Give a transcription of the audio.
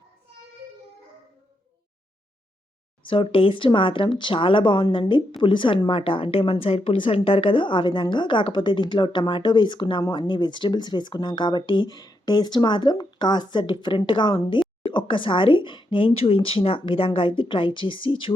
So taste మాత్రం చాలా బాగుందండి. పులుసు అనమాట, అంటే మన సైడ్ పులుసు అంటారు కదా, ఆ విధంగా. కాకపోతే దీంట్లో టమాటో వేసుకున్నాము, అన్ని వెజిటేబుల్స్ వేసుకున్నాం కాబట్టి టేస్ట్ మాత్రం కాస్త డిఫరెంట్గా ఉంది. ఒక్కసారి నేను చూపించిన విధంగా అయితే ట్రై చేసి.